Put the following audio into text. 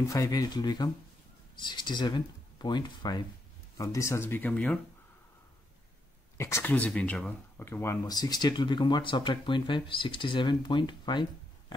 5 here, it will become 67.5. Now this has become your exclusive interval. Okay, one more. 68 will become what? Subtract 0.5, 67.5.